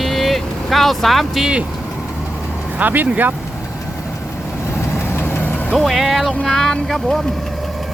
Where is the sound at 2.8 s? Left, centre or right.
Right.